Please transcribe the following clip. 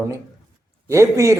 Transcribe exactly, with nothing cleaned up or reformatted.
AP.